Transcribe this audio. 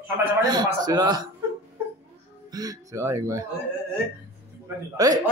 係咪就係180？算啦，算啦，認為。跟住。